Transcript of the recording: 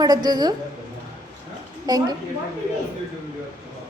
ಮಾಡೋದು ಹೆಂಗೆ?